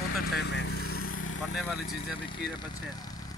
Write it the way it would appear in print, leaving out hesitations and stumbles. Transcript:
होते टाइम में बनने वाली चीज़ें अभी खीरे बच्चे हैं।